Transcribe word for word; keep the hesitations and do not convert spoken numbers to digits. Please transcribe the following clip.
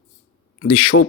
The show.